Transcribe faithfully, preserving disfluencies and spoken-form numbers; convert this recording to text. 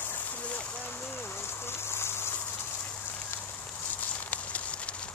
Coming up round there, I think.